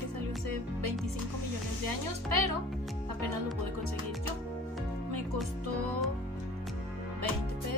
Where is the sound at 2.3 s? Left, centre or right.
Right.